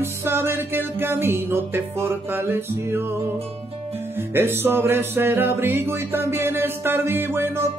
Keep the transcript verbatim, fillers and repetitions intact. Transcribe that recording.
Saber que el camino te fortaleció. Es sobre ser abrigo y también estar vivo en otro.